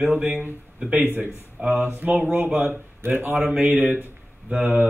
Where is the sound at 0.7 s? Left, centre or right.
Right.